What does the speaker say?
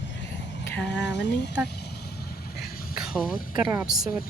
ค่ะวันนี้ตัก ขอกราบสวัส